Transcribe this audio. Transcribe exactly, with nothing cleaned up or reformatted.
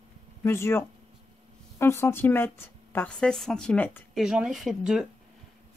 Mesure onze centimètres par seize centimètres et j'en ai fait deux.